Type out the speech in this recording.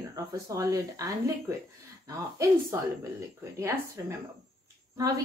Of a solid and liquid. Now, insoluble liquid, yes, remember. Now we